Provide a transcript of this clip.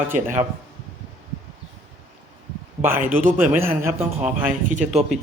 97 นะครับ บ่ายดูตัวเปิดไม่ทันครับ ต้องขออภัยคิดจะตัวปิด